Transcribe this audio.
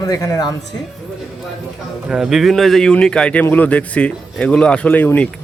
আমাদের এখানে আনছি। হ্যাঁ, বিভিন্ন এই যে ইউনিক আইটেমগুলো দেখছি, এগুলো আসলে ইউনিক।